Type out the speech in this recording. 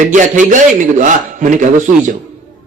જગ્યા થઈ ગઈ? મેં કીધું હા. મને કે હવે સુઈ જાઓ.